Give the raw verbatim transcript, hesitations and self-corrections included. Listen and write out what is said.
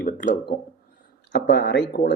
வடிவத்தில் இருக்கும். அப்போ அரைக்கோள.